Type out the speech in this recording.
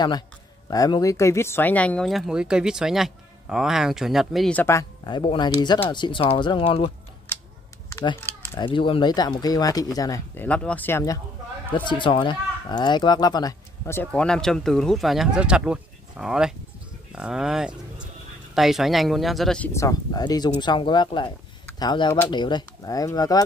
Này. Đấy, một cái cây vít xoáy nhanh thôi nhá, một cái cây vít xoáy nhanh. Đó, hàng chuẩn Nhật made in Japan. Đấy, bộ này thì rất là xịn sò và rất là ngon luôn. Đây, đấy, ví dụ em lấy tạm một cây hoa thị ra này để lắp cho bác xem nhá. Rất xịn sò nhá. Đấy, các bác lắp vào này, nó sẽ có nam châm từ hút vào nhá, rất chặt luôn. Đó đây. Đấy. Tay xoáy nhanh luôn nhá, rất là xịn sò. Đấy, đi dùng xong các bác lại tháo ra các bác để vào đây. Đấy, và các bác.